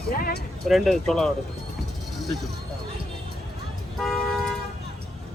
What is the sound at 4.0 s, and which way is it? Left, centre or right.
Vehicle, centre.